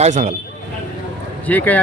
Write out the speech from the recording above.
काय सांगाल? जे काही.